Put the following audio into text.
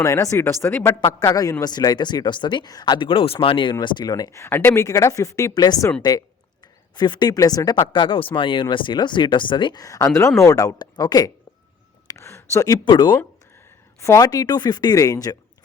అయినా సీట్ వస్తుంది. బట్ పక్కాగా యూనివర్సిటీలో అయితే సీట్ వస్తుంది, అది కూడా ఉస్మానియా యూనివర్సిటీలోనే. అంటే మీకు ఇక్కడ 50+ ఉంటే పక్కాగా ఉస్మానియా యూనివర్సిటీలో సీట్ వస్తుంది, అందులో no doubt. Okay, so ఇప్పుడు 40 to 50 range.